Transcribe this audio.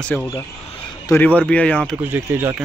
से होगा। तो रिवर भी है यहाँ पे, कुछ देखते हैं जाके।